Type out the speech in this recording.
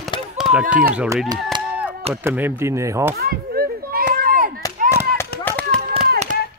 Black team's already got them hemmed in their half.